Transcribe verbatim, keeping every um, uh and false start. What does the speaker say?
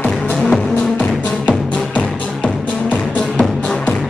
(no speech)